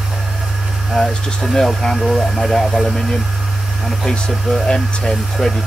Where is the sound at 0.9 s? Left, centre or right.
Centre.